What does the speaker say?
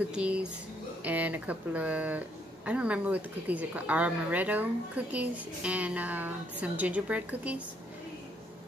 Cookies and a couple of, I don't remember what the cookies are called, Amaretto cookies and some gingerbread cookies.